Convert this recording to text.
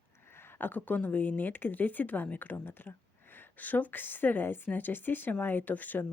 а коконової нитки 32 мікрометра. Шовк сирець найчастіше має товщину.